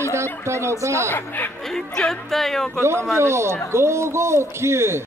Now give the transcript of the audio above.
だったのが行っちゃったよ、 4秒559。